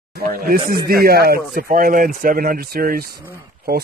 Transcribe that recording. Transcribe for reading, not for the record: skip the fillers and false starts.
This is the Safariland 700 series.